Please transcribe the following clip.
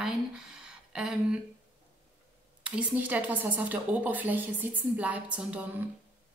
Ist nicht etwas, was auf der Oberfläche sitzen bleibt, sondern